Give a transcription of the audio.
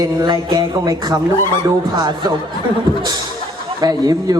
อะไรแกก็ไม่ขำนึกว่ามาดูผ่าศพ แม่ยิ้มอยู่